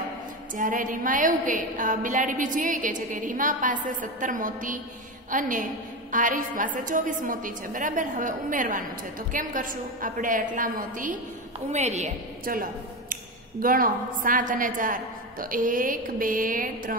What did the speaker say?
જ્યારે રીમા એવું કે, બિલાડી બીજું એ કહે છે કે રીમા પાસે 17 મોતી અને આરીફ પાસે 24 મોતી છે, બરાબર? હવે ઉમેરવાનું છે, તો કેમ કરશું આપણે? એટલા મોતી ઉમેરીએ. ચલો ગણો, 7 અને 4, તો 1, 2, 3.